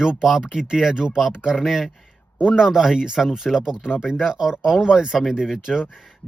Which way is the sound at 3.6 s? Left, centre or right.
Right.